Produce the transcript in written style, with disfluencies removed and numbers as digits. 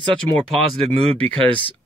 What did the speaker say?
Such a more positive mood because